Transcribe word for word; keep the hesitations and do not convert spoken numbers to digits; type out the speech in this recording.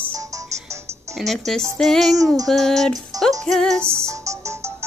And if this thing would focus.